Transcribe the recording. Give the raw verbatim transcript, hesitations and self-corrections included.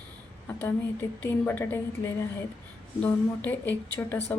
आता मी इथे तीन बटाटे घेतलेले आहेत, दोन मोठे एक छोटासा.